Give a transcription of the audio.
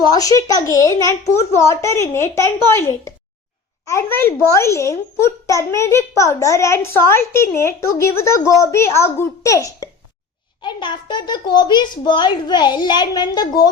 Wash it again and put water in it and boil it. And while boiling, put turmeric powder and salt in it to give the gobhi a good taste. And after the gobhi is boiled well and when the